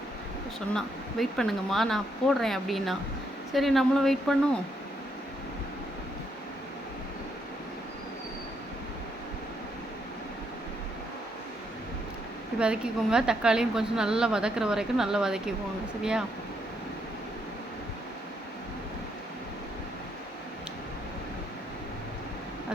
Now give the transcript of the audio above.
சொன்னான், வெயிட் பண்ணுங்கம்மா நான் போடுறேன் அப்படின்னா. சரி நம்மளும் வெயிட் பண்ணுவோம். இப்போ வதக்கிக்கோங்க. தக்காளியும் கொஞ்சம் நல்லா வதக்குற வரைக்கும் நல்லா வதக்கிக்கோங்க, சரியா?